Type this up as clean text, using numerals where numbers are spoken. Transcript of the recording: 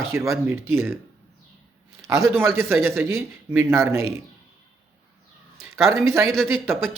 आशीर्वाद मिळतील. असं तुम्हाला ते सहजासहजी मिळणार नाही, कारण मी सांगितलं ते.